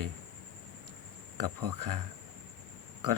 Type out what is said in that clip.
กับพ่อค้า ก็